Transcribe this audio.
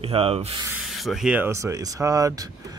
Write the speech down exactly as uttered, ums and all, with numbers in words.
We have, so here also is hard.